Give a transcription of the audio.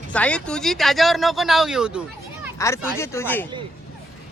साई, तुझी त्याच्यावर नको नाव घेऊ तू. अरे तुझी तुझी.